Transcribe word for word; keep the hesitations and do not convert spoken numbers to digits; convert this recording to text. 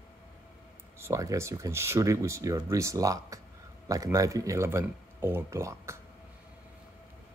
So I guess you can shoot it with your wrist lock, like nineteen eleven or Glock.